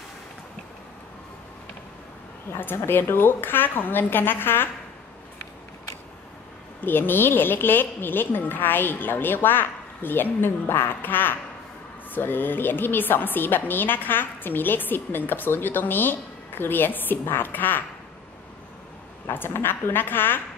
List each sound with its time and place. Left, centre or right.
2.5 s a woman's voice: left
6.8 s a woman's voice: left
19.3 s a woman's voice: left